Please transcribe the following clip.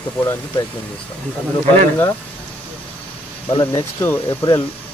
పోవడానికి ప్రయత్నం చేస్తాం. అందులో భాగంగా మళ్ళీ నెక్స్ట్ ఏప్రిల్.